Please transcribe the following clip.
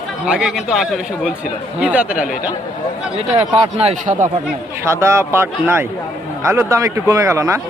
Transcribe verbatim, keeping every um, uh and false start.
আগে কিন্তু আঠারোশো বলছিল। কি জাতের আলু এটা? এটা পাট নাই, সাদা পাট নাই। সাদা পাট নাই। আলুর দাম একটু কমে গেল না?